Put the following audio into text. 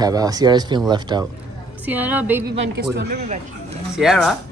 Sierra's feeling left out. Sierra baby बन के stroller में बैठी। Sierra?